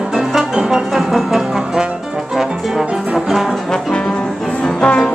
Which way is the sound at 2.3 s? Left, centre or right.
Centre.